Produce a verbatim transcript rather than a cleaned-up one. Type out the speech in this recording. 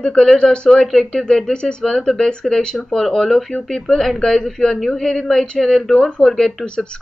The colors are so attractive that this is one of the best collection for all of you people. And guys, if you are new here in my channel, don't forget to subscribe.